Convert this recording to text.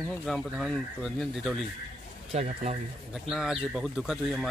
हूँ ग्राम प्रधान डिडौली। क्या घटना हुई? घटना आज बहुत दुखद हुई।